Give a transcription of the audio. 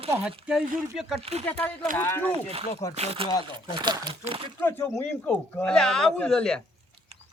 તો 2700 રૂપિયા કટકું કહેતા એટલે હું થયું? કેટલો ખર્ચો થયો આ તો. તો ખર્ચો કેટલો થયો હું એમ કહું. અલે આવું છે લ્યા.